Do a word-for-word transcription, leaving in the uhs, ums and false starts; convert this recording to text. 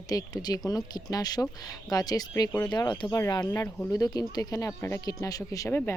একটু যে কোনো কীটনাশক গাছে স্প্রে করে দেওয়ার, অথবা রান্নার হলুদও কিন্তু এখানে আপনারা কীটনাশক হিসাবে।